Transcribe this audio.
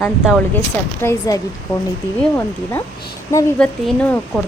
ಅಂತ ಅವಳಿಗೆ ಸರ್ಪ್ರೈಸಾಗಿ ಇಟ್ಕೊಂಡಿದ್ದೀವಿ ಒಂದಿನ. ನಾವಿವತ್ತೇನು.